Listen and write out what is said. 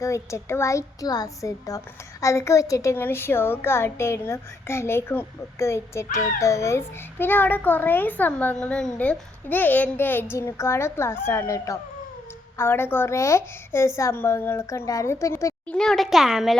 വെച്ചിട്ട് white glass കേട്ടോ, അതൊക്കെ വെച്ചിട്ട് ഇങ്ങനെ ഷോ കാട്ടായിരുന്നു, തലയിൽ കൊമ്പൊക്കെ വെച്ചിട്ട് കേട്ടോ ഗൈസ്. പിന്നെ അവിടെ കുറേ സംഭവങ്ങളുണ്ട്. ഇത് എന്റെ ജിനുക്കാടെ ക്ലാസ്സാണ് കേട്ടോ. അവിടെ കുറേ സംഭവങ്ങളൊക്കെ ഉണ്ടായിരുന്നു. പിന്നെ അവിടെ ക്യാമൽ.